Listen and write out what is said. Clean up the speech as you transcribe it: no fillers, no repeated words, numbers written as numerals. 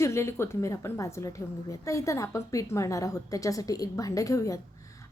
चिरलेली कोथिंबीर आपण बाजूला ठेवून घेऊयात. तर इथं ना आपण पीठ मळणार आहोत, त्याच्यासाठी एक भांडं घेऊयात.